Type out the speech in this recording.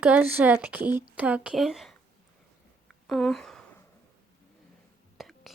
Gazetki takie. O. Takie.